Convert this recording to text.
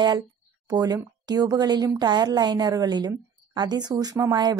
പോലും ട്യൂബുകളിലും ടയർ ലൈനറുകളിലും അതിസൂക്ഷ്മമായ.